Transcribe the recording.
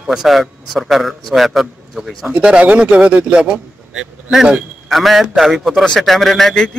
ପଇସା ସରକାର ସହାୟତା ଯୋଗେଇଛନ୍। ଇତାର ଆଗନୁ କେବେ ଦେଇଥିଲେ ଆପଣ? ନାଇଁ, ଆମେ ଦାବି ପତ୍ର ସେ ଟାଇମରେ ନାଇଁ ଦେଇଥି।